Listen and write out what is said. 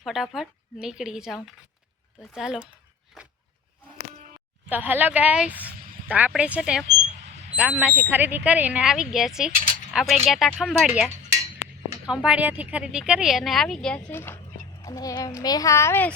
ફટાફટ નીકળી જાઉં. તો ચાલો. તો હેલો ગાઈસ, તો આપણે છે ને ગામમાંથી ખરીદી કરીને આવી ગયા છીએ. આપણે ગયા હતા ખંભાળિયા, ખંભાળિયાથી ખરીદી કરી અને આવી ગયા છીએ અને મેહા આવે.